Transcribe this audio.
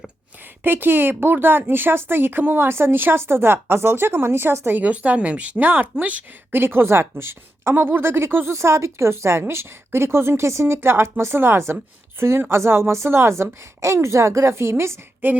Peki burada nişasta yıkımı varsa nişasta da azalacak ama nişastayı göstermemiş. Ne artmış? Glikoz artmış. Ama burada glikozu sabit göstermiş. Glikozun kesinlikle artması lazım. Suyun azalması lazım. En güzel grafiğimiz deniz.